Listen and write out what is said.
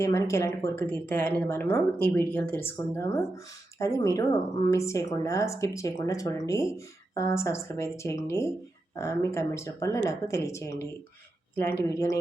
మనకి ఎలాంటి కోరికలు తీరుతాయి అనేది మనము ఈ వీడియోలో తెలుసుకుందాము. అది మీరు మిస్ చేయకుండా, స్కిప్ చేయకుండా చూడండి. సబ్స్క్రైబ్ అయితే చేయండి. మీ కమెంట్స్ రూపంలో నాకు తెలియచేయండి. ఇలాంటి వీడియోలు.